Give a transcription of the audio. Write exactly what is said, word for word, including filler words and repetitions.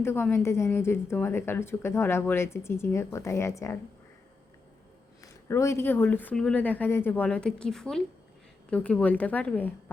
কিন্তু কমেন্টে জানিও যদি তোমাদের কারো চোখে ধরা পড়েছে চিচিঙ্গা কোথায় আছে। আর আর ওইদিকে হলুদ ফুলগুলো দেখা যাচ্ছে, বলো তো কী ফুল? কেউ কি বলতে পারবে?